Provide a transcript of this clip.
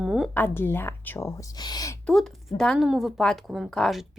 А для чогось. Тут в даному випадку вам кажуть.